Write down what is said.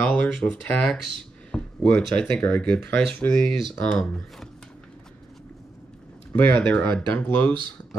with tax, which I think are a good price for these. But yeah, they're Dunklos.